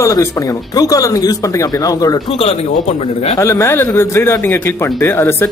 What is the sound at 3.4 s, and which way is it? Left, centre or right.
A man's voice, left.